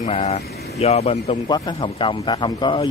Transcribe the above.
Mà do bên Trung Quốc á, Hồng Kông ta không có.